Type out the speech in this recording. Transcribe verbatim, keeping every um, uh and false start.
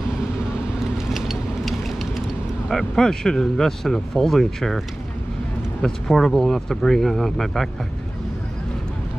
I probably should invest in a folding chair that's portable enough to bring uh, my backpack.